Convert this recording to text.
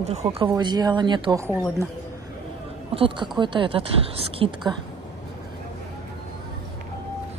Вдруг у кого одеяла нету, а холодно. Вот тут какой-то этот скидка.